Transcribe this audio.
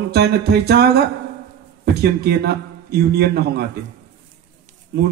China thei cha ga Pathian kena union na hong ate.